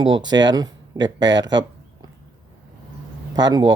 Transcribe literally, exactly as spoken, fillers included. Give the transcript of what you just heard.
บวกแสนได้แปดครับ พันบวก